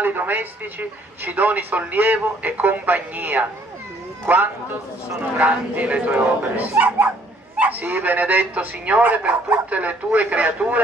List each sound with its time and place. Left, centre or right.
0.0 s a man's voice: right
5.4 s a man's voice: centre